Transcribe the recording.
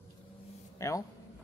Meow.